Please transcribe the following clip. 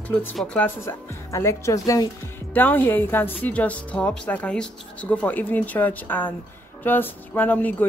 Clothes for classes and lectures. Then down here you can see just tops that I can use to go for evening church and just randomly go.